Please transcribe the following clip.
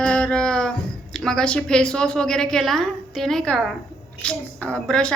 तर मगाशी फेसवॉश वगैरे केला, ते नाही का ब्रश.